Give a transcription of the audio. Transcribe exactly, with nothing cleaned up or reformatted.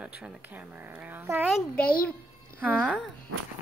I'll turn the camera around. Fine, baby. Huh?